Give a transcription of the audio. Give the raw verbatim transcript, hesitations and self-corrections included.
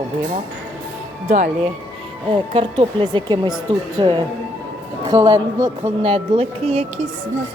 Пробуємо. Далі е, картопля з якимись тут е, клен- кнедлики якісь. Не.